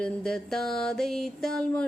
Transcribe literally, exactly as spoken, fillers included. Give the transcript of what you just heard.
தாதை தாள்.